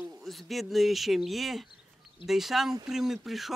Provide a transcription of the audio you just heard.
З бідної сім'ї, да й сам прийшов.